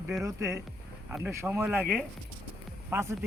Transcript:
বেরোতে আপনার সময় লাগে 5 থেকে।